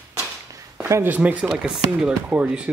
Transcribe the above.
Kind of just makes it like a singular cord. You see